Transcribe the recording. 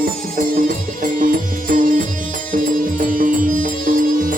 (no speech)